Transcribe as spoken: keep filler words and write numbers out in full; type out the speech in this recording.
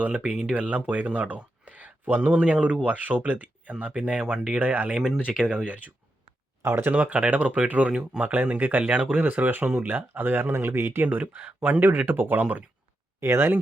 അതുപോലെ പെയിൻറ്റും എല്ലാം പോയേക്കുന്ന കേട്ടോ. വന്ന് വന്ന് ഞങ്ങളൊരു വർക്ക്ഷോപ്പിലെത്തി. എന്നാൽ പിന്നെ വണ്ടിയുടെ അലൈൻമെൻറ്റ് ഒന്ന് ചെക്ക് ചെയ്തേക്കാമെന്ന് വിചാരിച്ചു. അവിടെ ചെന്നപ്പോൾ കടയുടെ പ്രൊപ്പറേറ്റർ പറഞ്ഞു, മക്കളെ നിങ്ങൾക്ക് കല്യാണക്കുറി റിസർവേഷനൊന്നുമില്ല, അത് കാരണം നിങ്ങൾ വെയിറ്റ് ചെയ്യേണ്ടി വരും, വണ്ടി വിട്ടിട്ട് പൊക്കോളാൻ പറഞ്ഞു. ഏതായാലും.